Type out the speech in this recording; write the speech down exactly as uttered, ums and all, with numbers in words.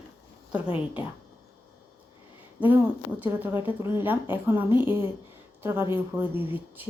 তরকারিটা। দেখুন, উচ্ছের তরকারিটা তুলে নিলাম। এখন আমি এই তরকারির উপরে দিয়ে দিচ্ছি।